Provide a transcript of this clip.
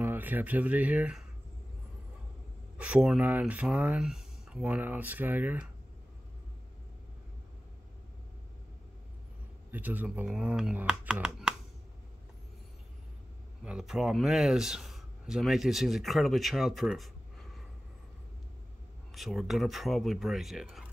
Captivity here. 4.9 fine, 1 ounce Geiger. It doesn't belong locked up. Now the problem is I make these things incredibly childproof. So we're gonna probably break it.